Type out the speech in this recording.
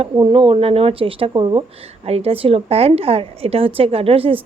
অন্য ওড়না নেওয়ার চেষ্টা করব। আর এটা ছিল প্যান্ট, আর এটা হচ্ছে গার্ডার।